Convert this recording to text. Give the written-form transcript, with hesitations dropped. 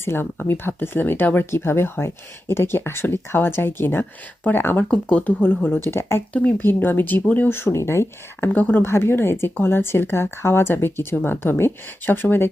আমি ভাবতেছিলাম এটা আবার কিভাবে হয়, এটা কি আসলে খাওয়া যায় কিনা। পরে আমার খুব কৌতূহল হলো, যেটা একদমই ভিন্ন, আমি জীবনেও শুনি নাই, আমি কখনো ভাবিও নাই যে কলার ছিলকা খাওয়া যাবে কিছুর মাধ্যমে। সবসময়।